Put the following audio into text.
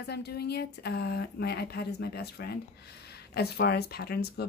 As I'm doing it, my iPad is my best friend as far as patterns go.